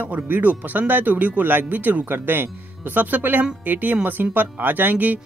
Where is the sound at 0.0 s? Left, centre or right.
Right.